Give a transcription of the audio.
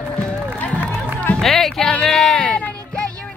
Hey, Kevin! I didn't get you.